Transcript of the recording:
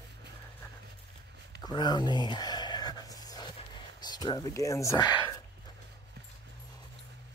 Grounding extravaganza.